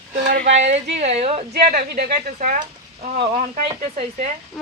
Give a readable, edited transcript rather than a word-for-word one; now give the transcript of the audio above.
তোমার বাইরে জিগাইও যেটা ভিডা খাইতেছ অহন খাইতে চাইছে।